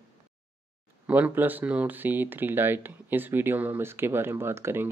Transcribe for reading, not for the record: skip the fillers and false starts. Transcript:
OnePlus Nord CE 3 Lite, इस video में हम इसके बारे में बात करेंगे।